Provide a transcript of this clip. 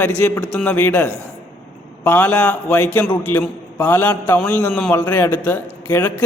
പരിചയപ്പെടുത്തുന്ന വീട് പാലാ വൈക്കം റൂട്ടിലും പാലാ ടൗണിൽ നിന്നും വളരെ അടുത്ത് കിഴക്ക്.